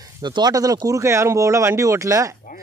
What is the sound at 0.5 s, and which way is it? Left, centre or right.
Speech, right.